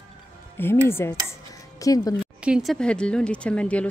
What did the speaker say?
هميزات. كاين حتى بهذا اللون اللي الثمن ديالو.